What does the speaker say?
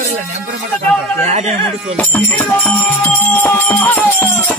யாரு மட்டும் சொல்லு.